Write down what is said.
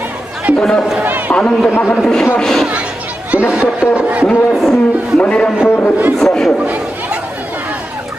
জনাব আনন্দ মোহন বিশ্বাস, inspector, USC, Monirampur, Jessore.